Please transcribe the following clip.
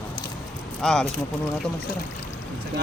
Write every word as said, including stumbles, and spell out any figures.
Ah, halos mapuno na to, master.